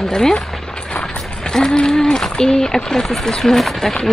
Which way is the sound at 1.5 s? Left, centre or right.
Centre.